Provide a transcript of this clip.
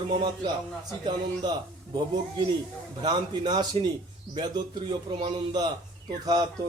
মাত্রা চিতানন্দা ভবগ্নিনী ভ্রান্তি নাশিনী বেদত্রীয় প্রমানন্দা তথা।